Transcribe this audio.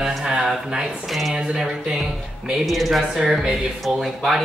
I have nightstands and everything, maybe a dresser, maybe a full-length body.